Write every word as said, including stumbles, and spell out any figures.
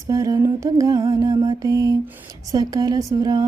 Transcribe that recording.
स्वरनुतगानमते सकलसुरा.